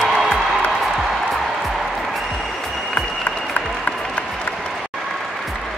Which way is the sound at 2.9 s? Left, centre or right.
Left.